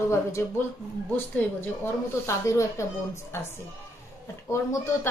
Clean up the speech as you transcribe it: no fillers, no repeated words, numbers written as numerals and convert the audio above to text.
ভালোভাবে যে বুঝতে হইব যে ওর মতো তাদেরও একটা বোন আছে, বাট ওর মতো।